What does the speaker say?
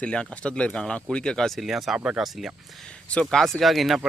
இல்லையா, கஷ்டத்தில் இருக்காங்களாம், குடிக்க காசு இல்லையா, சாப்பிட காசு இல்லையா. ஸோ காசுக்காக என்ன